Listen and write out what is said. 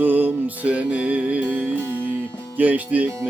Seni gençlik.